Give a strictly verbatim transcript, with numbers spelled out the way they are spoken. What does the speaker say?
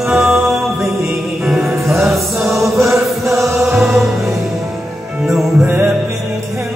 Flowing, Cups overflowing. No weapon can.